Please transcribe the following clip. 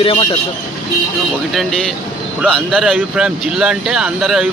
మీరేమంటారు సార్? ఒకటండి, ఇప్పుడు అందరి అభిప్రాయం జిల్లా అంటే అందరి.